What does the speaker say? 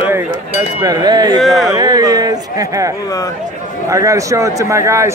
There you go. That's better. There you go. There he is. Hola. I got to show it to my guys.